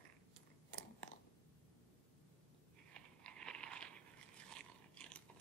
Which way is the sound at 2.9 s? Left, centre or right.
Right.